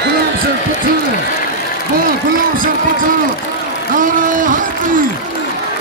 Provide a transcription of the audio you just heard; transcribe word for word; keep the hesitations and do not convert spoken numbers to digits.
गुलाम हुसैन पठान, वाह गुलाम हुसैन पठान, नारा हैदरी।